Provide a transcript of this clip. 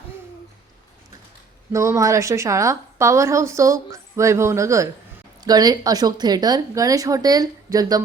Navmaharashtra शाळा, power house Chowk, Vaibhavnagar, Ganesh Ashok theatre, Ganesh hotel, Jagdamba.